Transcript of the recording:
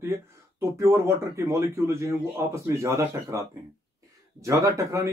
है तो pure water के मॉलिक्यूल जो हैं वो आपस में ज्यादा टकराते हैं। ज्यादा टकराने।